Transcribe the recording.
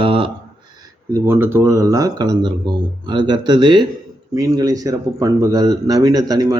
இது போன்ற துகள்கள்லாம் கலந்துருக்கும். அதுக்கு அடுத்தது மீன்களின் சிறப்பு பண்புகள், நவீன தனிம.